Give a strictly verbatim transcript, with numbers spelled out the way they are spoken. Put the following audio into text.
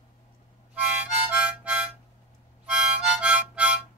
(no speech)